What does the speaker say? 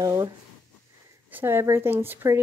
So everything's pretty.